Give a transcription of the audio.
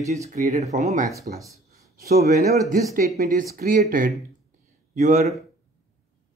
Is created from a maths class. So whenever this statement is created, your